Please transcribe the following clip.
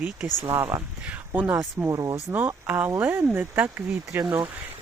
Навіки слава. У нас морозно, але не так вітряно.